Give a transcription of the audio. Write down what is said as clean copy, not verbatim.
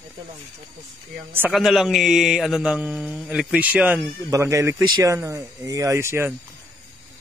Ito lang. Tapos iangat. Saka na lang ano ng electrician, barangay electrician, iayos yan.